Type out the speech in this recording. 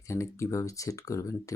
এখানে কিভাবে সেট করবেন।